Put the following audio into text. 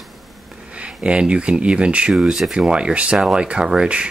And you can even choose if you want your satellite coverage.